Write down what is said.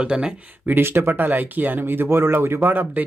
തന്നെ വീഡിയോ ഇഷ്ടപ്പെട്ടാൽ ലൈക്ക് ചെയ്യാനും ഇതുപോലുള്ള ഒരുപാട് അപ്ഡേറ്റ്.